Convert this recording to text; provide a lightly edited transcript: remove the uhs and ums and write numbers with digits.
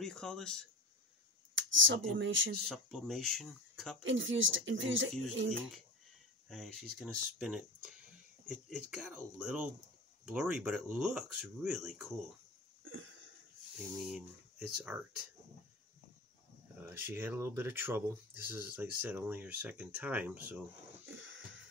Do you call this? Sublimation. Sublimation cup. Infused ink. All right, she's gonna spin it. It got a little blurry, but it looks really cool. I mean, it's art. She had a little bit of trouble. This is, like I said, only her second time, so.